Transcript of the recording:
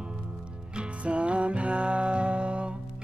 Somehow.